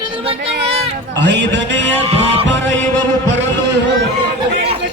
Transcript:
ಐದನೆಯ ದ್ವಾಪರ ಯುಗವು ಬರಲು.